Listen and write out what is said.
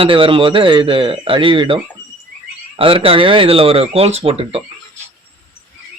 வரும்போது இது அழுவிடும். அதற்காகவே இதில் ஒரு கோல்ஸ் போட்டுக்கிட்டோம்.